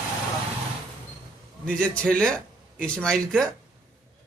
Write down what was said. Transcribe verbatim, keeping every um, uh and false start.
নিজের ছেলে ইসমাইলকে।